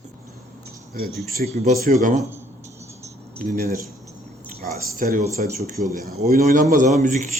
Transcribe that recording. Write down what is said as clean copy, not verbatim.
Evet, yüksek bir bası yok ama dinlenir. Aa, stereo olsaydı çok iyi oldu yani. Oyun oynanmaz ama müzik.